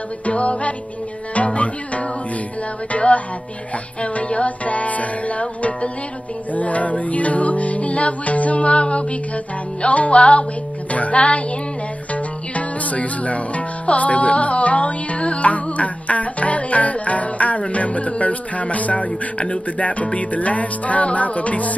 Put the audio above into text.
With your everything, in love with you, in love with your happy, and when you're sad, in love with the little things, in love with you, in love with tomorrow, because I know I'll wake up lying next to you. So you love, stay with me. Oh, you. I remember the first time I saw you. I knew that that would be the last time I would be.